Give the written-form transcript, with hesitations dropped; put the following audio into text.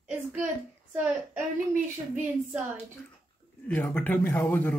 It's good. So only me should be inside. Yeah, but tell me, how was the